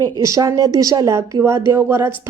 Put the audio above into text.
ईशान्य दिशेला किंवा देवघरात.